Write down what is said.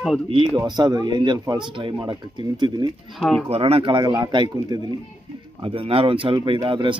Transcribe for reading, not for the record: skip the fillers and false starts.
ಈಗ ಹೊಸದು angel falls try ಮಾಡಕ್ಕೆ ನಿಂತಿದ್ದೀನಿ. ಈ ಕೊರೋನಾ ಕಾಲಾಗ ಲಾಕ್ ಆಗಿ ಕುಂತಿದ್ದೀನಿ. ಅದನ್ನಾರು ಒಂದು ಸ್ವಲ್ಪ ಇದಾದರೆ.